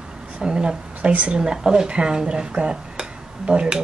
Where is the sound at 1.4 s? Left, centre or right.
Centre.